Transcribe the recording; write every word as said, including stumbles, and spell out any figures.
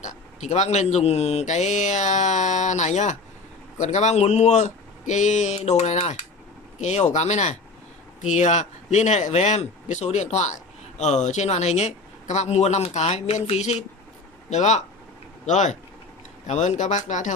Thì các bác nên dùng cái này nhá. Còn các bác muốn mua cái đồ này này, cái ổ cắm này này, thì uh, liên hệ với em cái số điện thoại ở trên màn hình ấy. Các bác mua năm cái miễn phí ship, được không? Rồi, cảm ơn các bác đã theo.